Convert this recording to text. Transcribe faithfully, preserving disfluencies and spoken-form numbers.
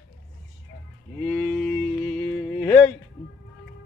هي.